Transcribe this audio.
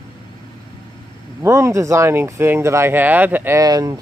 room designing thing that I had, and